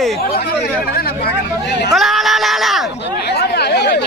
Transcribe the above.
அல, அல, அல, அல.